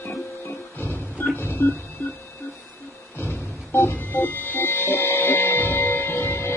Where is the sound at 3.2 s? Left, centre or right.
Left.